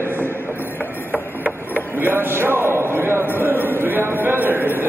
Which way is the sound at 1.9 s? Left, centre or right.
Right.